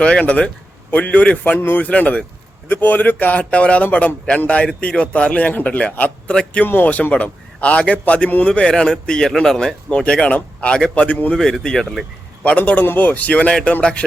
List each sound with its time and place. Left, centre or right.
0.0 s a man's voice: centre
1.5 s speech: left
1.8 s a man's voice: left
2.8 s a man's voice: left
6.3 s speech: centre
6.8 s a man's voice: left
8.4 s a man's voice: centre
11.3 s speech: centre
12.4 s a man's voice: left